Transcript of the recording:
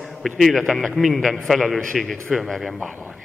Hogy életemnek minden felelősségét fölmerjem vállalni.